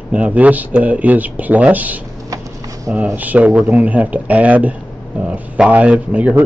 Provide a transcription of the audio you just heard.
Now this is plus, so we're going to have to add 5 megahertz.